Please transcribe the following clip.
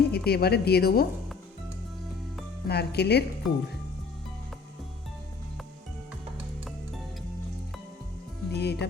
এতে এবারে দিয়ে দেবো নারকেলের পুর। দিয়ে এটা।